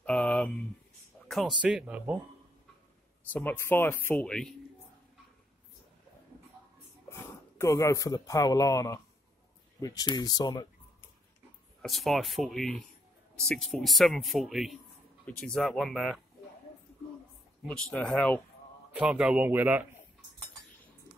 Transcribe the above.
I can't see it no more. So I'm at 5:40. Got to go for the Paolana, which is on at, that's 5:40, 6:40, 7:40, which is that one there. Much the hell, can't go wrong with that.